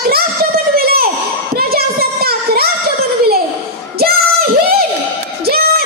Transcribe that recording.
राष्ट्र बनविले, प्रजासत्ताक राष्ट्र बनविले. जय हिंद, जय.